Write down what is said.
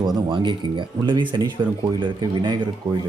வாங்கிக்கிங்க. உள்ளவே சனீஸ்வரன் கோயில் இருக்குது, விநாயகர் கோயில்.